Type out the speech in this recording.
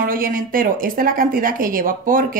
No lo llene entero. Esta es la cantidad que lleva porque